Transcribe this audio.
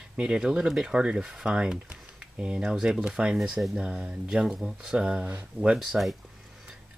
Made it a little bit harder to find. And I was able to find this at Jungle's website.